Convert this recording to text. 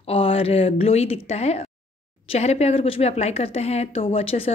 और ग्लोई दिखता है। चेहरे पे अगर कुछ भी अप्लाई करते हैं तो वो अच्छे से।